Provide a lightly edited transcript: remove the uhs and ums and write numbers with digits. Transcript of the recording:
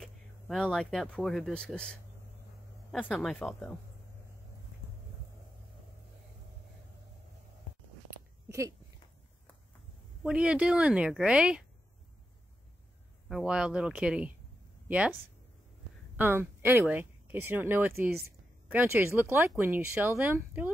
Well, like that poor hibiscus. That's not my fault, though. Okay. What are you doing there, Gray? Our wild little kitty. Yes? Anyway, in case you don't know what these ground cherries look like when you shell them, they're